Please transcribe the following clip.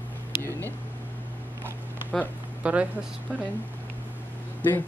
Unit. Parehas pa rin. Di.